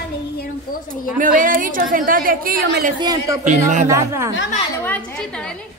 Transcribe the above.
Le dijeron cosas y me hubiera dicho, sentate aquí, yo me le siento, pero y nada. Nada. Mamá, le voy a chichita, vení.